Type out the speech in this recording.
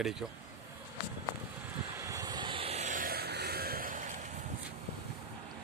கிடைக்கும்.